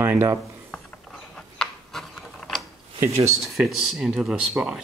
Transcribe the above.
Lined up, it just fits into the spot.